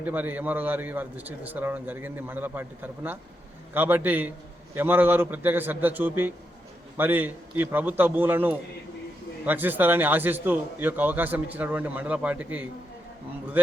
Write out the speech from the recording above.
మరి ఎంఆర్ఓ గారికి వారి దృష్టికి తీసుకురావడం జరిగింది మండల పార్టీ తరఫున. కాబట్టి ఎంఆర్ఓ గారు ప్రత్యేక శ్రద్ధ చూపి మరి ఈ ప్రభుత్వ భూములను రక్షిస్తారని ఆశిస్తూ ఈ యొక్క అవకాశం ఇచ్చినటువంటి మండల పార్టీకి హృదయ.